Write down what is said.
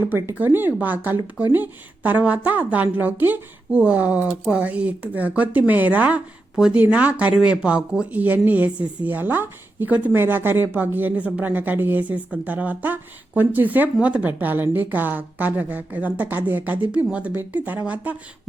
పెట్టుకొని బాగా కలుపుకొని తర్వాత దాంట్లోకి కొత్తిమీర, పుదీనా, కరివేపాకు ఇవన్నీ వేసేసేయాల. ఈ కొత్తిమీర, కరివేపాకు ఇవన్నీ శుభ్రంగా కడిగి వేసేసుకున్న తర్వాత కొంచెంసేపు మూత పెట్టాలండి. ఇదంతా కదిపి మూత పెట్టి తర్వాత.